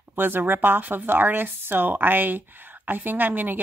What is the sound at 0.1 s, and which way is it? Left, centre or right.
Speech, right.